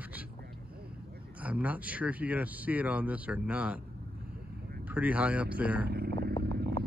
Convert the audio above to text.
I'm not sure if you're gonna see it on this or not. Pretty high up there.